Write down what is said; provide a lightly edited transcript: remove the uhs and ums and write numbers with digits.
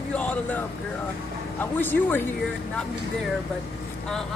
You all the love, girl. I wish you were here, not me there, but.